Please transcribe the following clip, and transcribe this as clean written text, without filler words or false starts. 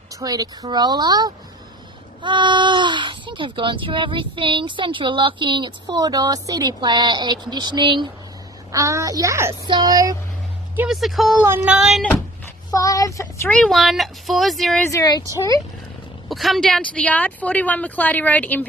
Toyota Corolla. I think I've gone through everything. Central locking, it's four-door, CD player, air conditioning. Yeah, so give us a call on 9531 4002. We'll come down to the yard, 41 McLarty Road in